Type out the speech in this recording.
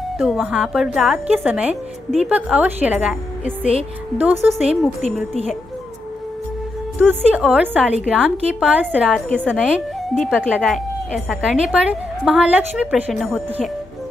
तो वहां पर रात के समय दीपक अवश्य लगाएं। इससे दोषों से मुक्ति मिलती है। तुलसी और शालिग्राम के पास रात के समय दीपक लगाएं। ऐसा करने पर महालक्ष्मी प्रसन्न होती है।